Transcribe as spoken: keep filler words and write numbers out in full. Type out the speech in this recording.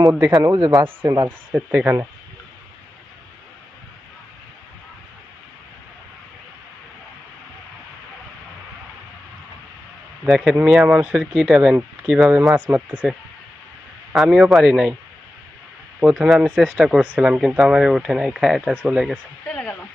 মধ্যেখানে ও যে ভাসছে মাছ এখানে। দেখেন মিয়া মানুষের কি ট্যালেন্ট, কিভাবে মাছ মারতেছে। আমিও পারি নাই, প্রথমে আমি চেষ্টা করছিলাম কিন্তু আমার ওঠে নাই, খায়াটা চলে গেছে। চলে গেল।